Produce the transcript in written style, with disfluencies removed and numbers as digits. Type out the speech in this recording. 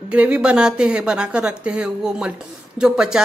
gravy बनाते हैं, बनाकर रखते हैं, वो जो